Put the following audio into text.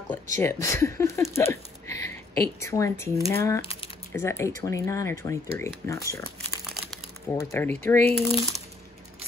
Chocolate chips. 8.29. Is that 8.29 or 23? Not sure. 4.33.